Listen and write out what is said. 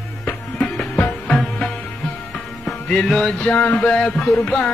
دل و جان به قربان.